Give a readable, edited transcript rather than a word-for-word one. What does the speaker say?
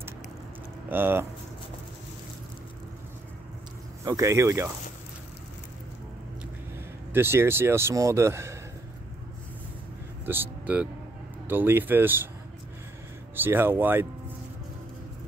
Okay, here we go. This here, see how small the leaf is? See how wide?